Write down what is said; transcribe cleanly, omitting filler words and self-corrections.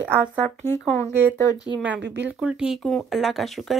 आप सब ठीक होंगे। तो जी मैं भी बिल्कुल ठीक हूँ, अल्लाह का शुक्र।